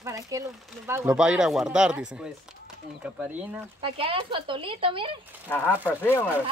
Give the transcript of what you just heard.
¿Para qué lo va a guardar? Lo va a ir a guardar, dice. Pues en Caparina. Para que haga su atolito, mire. Ajá, pues sí, hombre.